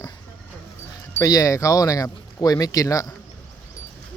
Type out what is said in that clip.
ไปแย่เขานะครับ กล้วยไม่กินแล้ว